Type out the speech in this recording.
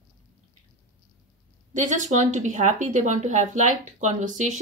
They just want to be happy. They want to have light conversation.